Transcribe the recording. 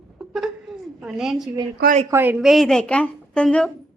Nancy બેન ખોળી ખોળીને બેહી જાય કા સંજુ?